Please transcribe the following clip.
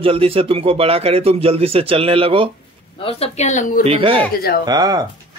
जल्दी से तुमको बड़ा करे, तुम जल्दी से चलने लगो। और सबके यहाँ लंगूर ठीक है। के जाओ। हाँ।